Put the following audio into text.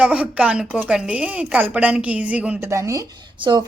అక్క అనుకోకండి, కలపడానికి ఈజీగా ఉంటుందని. సో.